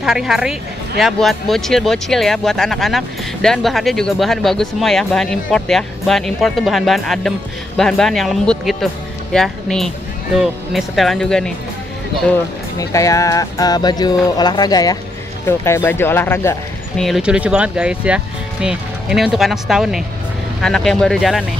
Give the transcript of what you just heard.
Hari-hari ya, buat bocil-bocil ya, buat anak-anak. Dan bahannya juga bahan bagus semua ya, bahan import ya. Bahan import tuh bahan-bahan adem, bahan-bahan yang lembut gitu ya. Nih, tuh, ini setelan juga nih. Tuh, ini kayak baju olahraga ya. Tuh kayak baju olahraga. Nih lucu-lucu banget guys ya. Nih, ini untuk anak setahun nih. Anak yang baru jalan nih.